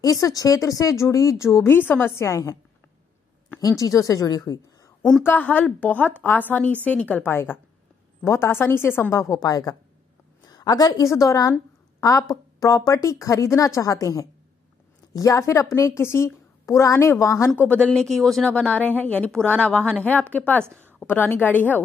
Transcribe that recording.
इस क्षेत्र से जुड़ी जो भी समस्याएं हैं, इन चीजों से जुड़ी हुई, उनका हल बहुत आसानी से निकल पाएगा, बहुत आसानी से संभव हो पाएगा। अगर इस दौरान आप प्रॉपर्टी खरीदना चाहते हैं या फिर अपने किसी पुराने वाहन को बदलने की योजना बना रहे हैं, यानी पुराना वाहन है आपके पास, पुरानी गाड़ी है,